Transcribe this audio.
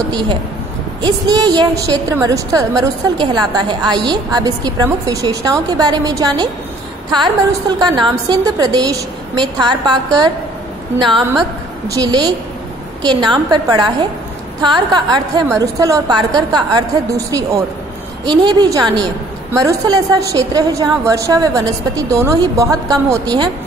होती है, इसलिए यह क्षेत्र मरुस्थल कहलाता है। आइए अब इसकी प्रमुख विशेषताओं के बारे में जानें। थार मरुस्थल का नाम सिंध प्रदेश में थारपाकर नामक जिले के नाम पर पड़ा है। थार का अर्थ है मरुस्थल और पारकर का अर्थ है दूसरी ओर। इन्हें भी जानिए। मरुस्थल ऐसा क्षेत्र है जहां वर्षा व वनस्पति दोनों ही बहुत कम होती हैं।